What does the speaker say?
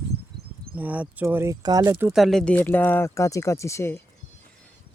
ને આ ચોરી કાલે તુતાર લીધી એટલે આ કાચી કાચી છે.